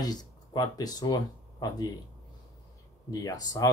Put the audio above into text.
De quatro pessoas de assalto.